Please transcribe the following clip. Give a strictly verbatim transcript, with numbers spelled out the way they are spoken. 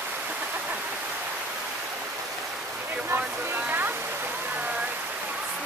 Keep your horns alive.